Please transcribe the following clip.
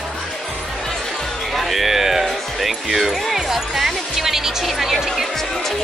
Yeah, thank you. You're very welcome. Do you want any cheese on your chicken?